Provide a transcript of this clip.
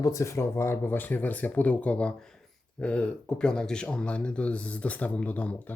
Albo cyfrowa, albo właśnie wersja pudełkowa, kupiona gdzieś online z dostawą do domu. Tak?